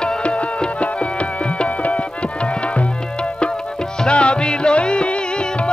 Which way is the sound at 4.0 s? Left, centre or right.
Left.